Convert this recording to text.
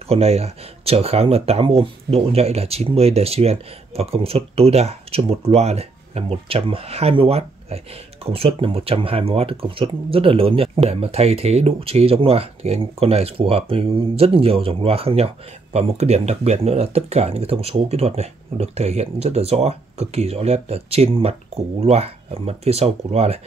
Con này là trở kháng là 8 ohm, độ nhạy là 90 decibel và công suất tối đa cho một loa này là 120W. Đấy, công suất là 120W, công suất rất là lớn nhé. Để mà thay thế độ chế giống loa thì con này phù hợp với rất nhiều dòng loa khác nhau. Và một cái điểm đặc biệt nữa là tất cả những cái thông số kỹ thuật này nó được thể hiện rất là rõ, cực kỳ rõ nét ở trên mặt của loa, ở mặt phía sau của loa này.